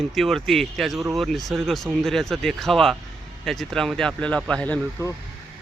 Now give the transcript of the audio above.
भिंतीवरती, त्याचबरोबर निसर्ग सौंदर्याचा देखावा या चित्रामध्ये आपल्याला पाहायला मिळतो.